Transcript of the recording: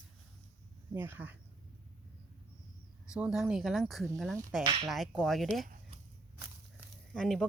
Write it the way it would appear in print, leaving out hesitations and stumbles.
เนี่ยค่ะ โซนทางนี้กำลังขึ้นกำลังแตกหลายกออยู่เด้ อันนี้บ่